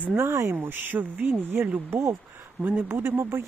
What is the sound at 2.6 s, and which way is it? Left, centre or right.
Speech, right.